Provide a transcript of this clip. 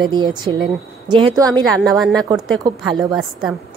দিয়েছিলেন, যেহেতু আমি রান্নাবান্না করতে খুব ভালোবাসতাম।